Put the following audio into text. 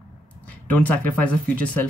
Don't sacrifice your future self.